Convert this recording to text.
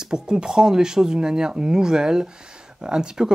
Pour comprendre les choses d'une manière nouvelle, un petit peu comme